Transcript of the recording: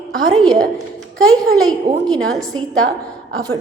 அறைய கைகளை ஓங்கினாள் சீதா. அவள்.